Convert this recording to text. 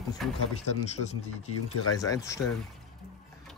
Flug habe ich dann entschlossen, die Jungtierreise einzustellen.